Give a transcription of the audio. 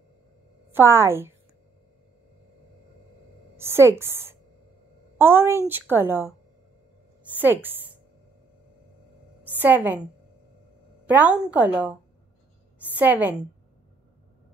5, 6. Orange color, 6, 7. Brown color, 7.